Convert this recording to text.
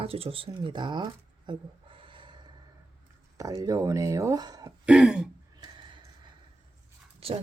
아주 좋습니다. 아이고, 딸려오네요. 자,